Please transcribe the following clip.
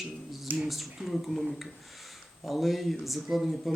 Зміни структури економіки, але й закладення певних.